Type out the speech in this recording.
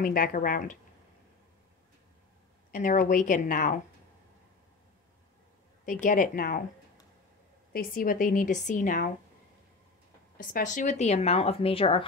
Back around. And they're awakened now. They get it now. They see what they need to see now. Especially with the amount of major